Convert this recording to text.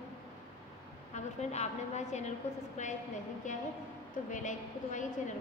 अगर फ्रेंड आपने हमारे चैनल को सब्सक्राइब नहीं किया है तो बेल आइकन को दबाइए, चैनल।